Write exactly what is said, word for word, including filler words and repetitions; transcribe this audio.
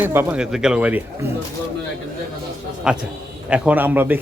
বাবা গেল বাইরে। আচ্ছা, এখন আমরা দেখি।